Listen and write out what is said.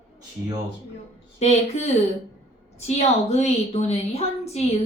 지역. 네, 그 지역의 또는 현지의.